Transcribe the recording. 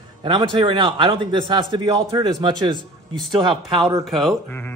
And I'm gonna tell you right now, I don't think this has to be altered as much as you still have powder coat.